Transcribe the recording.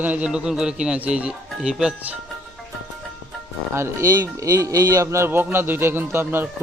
এখানে যে নতুন করে কিনে আনছে, এই যে হিপাচ্ছে। আর এই এই এই আপনার বকনা দুইটা কিন্তু আপনার।